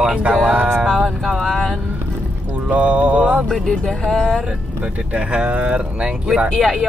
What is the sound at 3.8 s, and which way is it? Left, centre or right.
Speech, centre.